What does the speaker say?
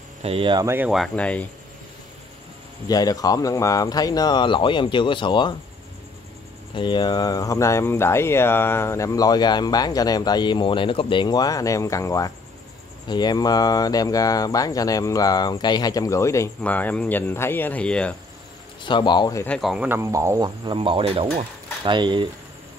Thì mấy cái quạt này về được hổm lắm mà em thấy nó lỗi em chưa có sửa. Thì hôm nay em để em lôi ra em bán cho anh em, tại vì mùa này nó cúp điện quá, anh em cần quạt thì em đem ra bán cho anh em là cây 250 đi. Mà em nhìn thấy thì sơ bộ thì thấy còn có 5 bộ, 5 bộ đầy đủ. Tại vì